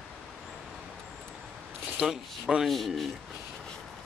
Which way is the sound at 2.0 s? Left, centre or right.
Centre.